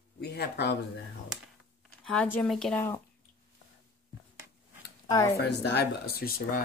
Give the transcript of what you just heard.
We had problems in that house. How'd you make it out? All our friends died, but us three survived.